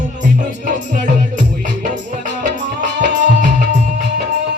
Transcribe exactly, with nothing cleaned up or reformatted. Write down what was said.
పిలుస్తున్నాడు, పోయి వస్తానమ్మా.